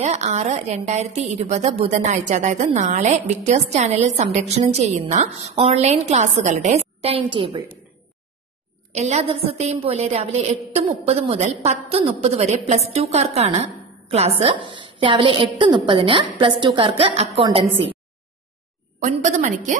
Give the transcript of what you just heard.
6/2020 ബുധനാഴ്ച, അതായത് നാളെ വിക്ടേഴ്സ് ചാനലിൽ സംപ്രേക്ഷണം ചെയ്യുന്ന ഓൺലൈൻ ക്ലാസുകളുടെ ടൈം ടേബിൾ. എല്ലാ ദിവസത്തെയും പോലെ രാവിലെ 8:30 മുതൽ 10:30 വരെ പ്ലസ് ടുക്കാർക്കാണ് ക്ലാസ്. രാവിലെ 8:30-ന് പ്ലസ് ടുക്കാർക്ക് അക്കൗണ്ടൻസി. 9 മണിക്ക്.